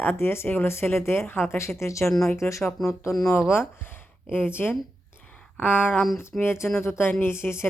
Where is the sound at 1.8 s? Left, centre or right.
Left.